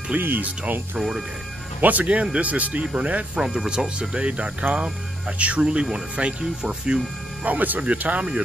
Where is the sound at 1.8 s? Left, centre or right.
Right.